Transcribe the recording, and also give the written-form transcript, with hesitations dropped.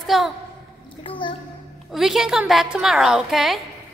Go. We can come back tomorrow, okay?